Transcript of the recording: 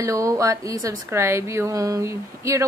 Follow at i-subscribe yung Era.